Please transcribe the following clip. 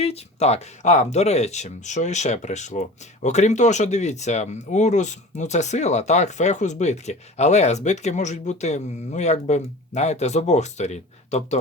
Так, до речі, що іще прийшло? Окрім того, що дивіться, Урус, ну це сила, так, Феху збитки. Але збитки можуть бути, ну якби, знаєте, з обох сторін. Тобто.